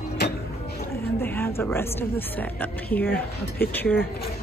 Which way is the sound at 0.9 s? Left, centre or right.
Centre.